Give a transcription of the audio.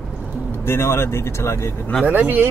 देने वाला दे के चला गया फिर ना। मैंने भी यही।